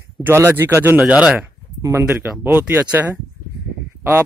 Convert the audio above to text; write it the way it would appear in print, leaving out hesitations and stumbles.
ज्वाला जी का जो नज़ारा है मंदिर का बहुत ही अच्छा है। आप।